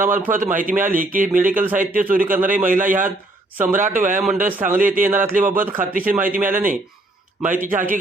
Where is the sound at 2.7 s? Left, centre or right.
Right.